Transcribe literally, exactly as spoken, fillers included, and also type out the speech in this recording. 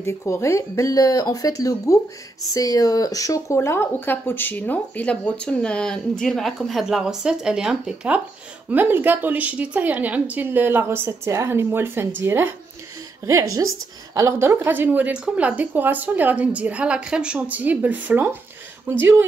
Décorer بال en fait le goût c'est chocolat و cappuccino. الا بغيتو ندير معكم هاد la recette، elle est impeccable. و même ال gâteau اللي شريته يعني عندي la recette تاعه، راني موالفه نديره غير عجزت. Alors دروك غادي نوري لكم la décoration اللي غادي نديرها، la crème chantilly بال flan ونديرو.